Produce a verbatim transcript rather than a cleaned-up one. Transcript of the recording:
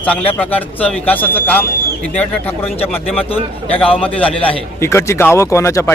चांगल्या प्रकारचं विकासाचं काम विघ्नेश्वर ठाकूरांच्या माध्यमातून या गावामध्ये झालेलं आहे. इकडची गावं कोणाच्या?